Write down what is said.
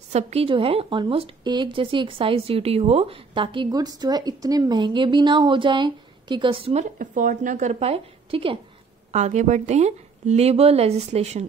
सबकी जो है ऑलमोस्ट एक जैसी एक्साइज ड्यूटी हो, ताकि गुड्स जो है इतने महंगे भी ना हो जाएं कि कस्टमर अफोर्ड ना कर पाए। ठीक है, आगे बढ़ते हैं। Labour legislation.